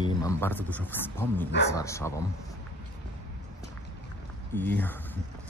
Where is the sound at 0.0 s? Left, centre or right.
Centre.